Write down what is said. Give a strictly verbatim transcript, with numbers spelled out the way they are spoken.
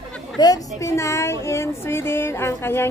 Babes Pinay in Sweden, ang kanyang